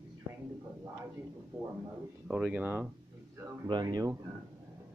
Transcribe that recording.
Original, brand new.